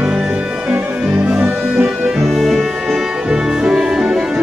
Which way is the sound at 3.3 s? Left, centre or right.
Centre.